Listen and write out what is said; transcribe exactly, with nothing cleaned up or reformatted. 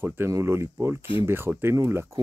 ביכולתנו לא ליפול, כי אם ביכולתנו לקום.